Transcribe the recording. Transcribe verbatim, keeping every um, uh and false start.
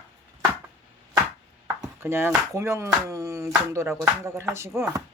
그냥 고명 정도라고 생각을 하시고.